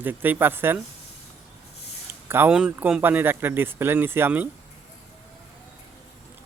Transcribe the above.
দেখতেই পাচ্ছেন কাউন্ট কোম্পানির একটা ডিসপ্লে নিছি আমি।